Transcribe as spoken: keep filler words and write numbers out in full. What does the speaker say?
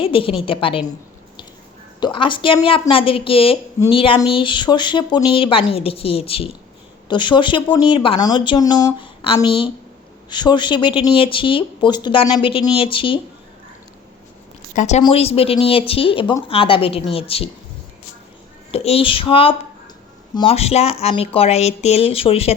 দেখে নিতে পারেন। তো আজকে আমি আপনাদেরকে নিরামিষ সর্ষে পনির বানিয়ে দেখিয়েছি। তো সর্ষে পনির বানানোর জন্য আমি সর্ষে বেটে নিয়েছি, পোস্তদানা বেটে নিয়েছি, কাঁচামরিচ বেটে নিয়েছি এবং আদা বেটে নিয়েছি। তো এই সব মশলা আমি কড়াইয়ে তেল, সরিষা।